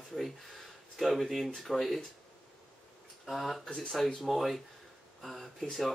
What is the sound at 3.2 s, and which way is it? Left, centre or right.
Speech, centre.